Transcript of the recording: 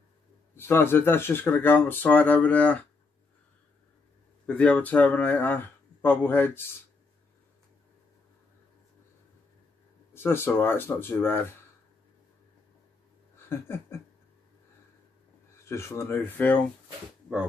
So I said, that's just going to go on the side over there with the other Terminator bobbleheads. So that's alright, it's not too bad. Just from the new film. Well,